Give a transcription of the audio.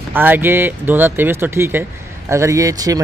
आगे 2023 तो ठीक है, अगर ये 6।